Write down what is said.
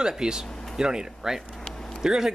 That piece, you don't need it, right? You're gonna take